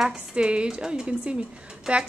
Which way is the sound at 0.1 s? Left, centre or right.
Centre.